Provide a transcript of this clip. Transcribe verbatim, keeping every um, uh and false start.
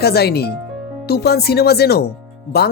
যায়নি। তুফান সিনেমা যেন।